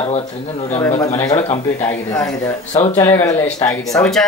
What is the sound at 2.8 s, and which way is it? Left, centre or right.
Speech, centre.